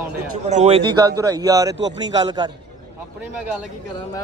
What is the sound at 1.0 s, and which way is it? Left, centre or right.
A man's voice, centre.